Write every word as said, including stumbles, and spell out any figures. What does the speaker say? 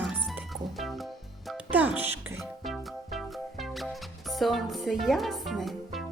Гімнастику. Пташки. Сонце ясне.